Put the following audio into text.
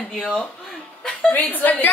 You. Read slowly.